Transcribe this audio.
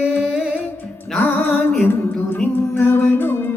ನಾನೆಂದು ನಿನ್ನವನು.